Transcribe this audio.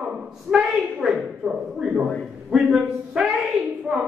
Slavery to freedom. We've been saved from